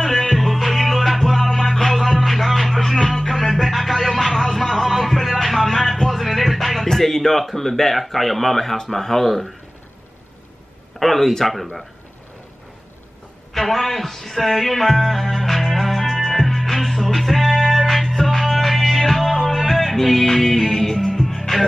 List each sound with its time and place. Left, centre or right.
0.3 s music: centre
1.9 s music: centre
4.7 s a sound: centre
5.7 s a sound: centre
6.0 s speech: centre
11.0 s speech: centre
13.5 s music: centre
17.8 s music: centre